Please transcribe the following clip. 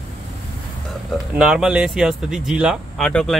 Normal AC వస్తుంది, జీలా auto.